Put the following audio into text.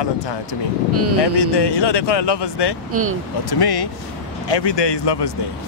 Valentine to me. Every day, you know, they call it Lovers Day. But to me, every day is Lovers Day.